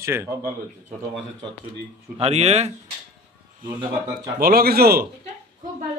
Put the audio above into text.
সব ভালো হয়েছে। ছোট মাছের চচ্চড়ি, আর ইয়ে ধনে পাতার চাটনি। বলো কিছু। খুব ভালো।